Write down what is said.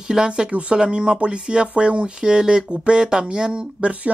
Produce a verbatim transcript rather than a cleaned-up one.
Vigilancia que usó la misma policía fue un G L Coupé, también versión